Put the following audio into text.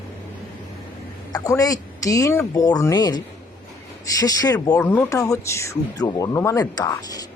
এখন এই তিন বর্ণের শেষের বর্ণটা হচ্ছে শূদ্র বর্ণ, মানে দাস।